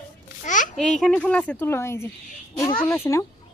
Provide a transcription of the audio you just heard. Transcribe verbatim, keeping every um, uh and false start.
এইখানে ফুল আছে, তুলো। এই যে এই যে ফুল আছে, নাও।